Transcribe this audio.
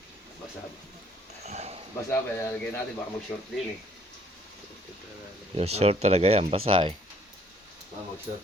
Basa. Basa pa, ilalagay natin. Baka mag-short din eh. Yung short talaga yan, basa eh. Baka mag-short.